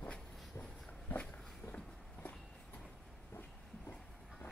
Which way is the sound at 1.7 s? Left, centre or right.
Left.